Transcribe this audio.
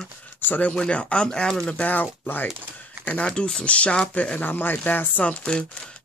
So that when I'm out and about, like, and I do some shopping and I might buy something.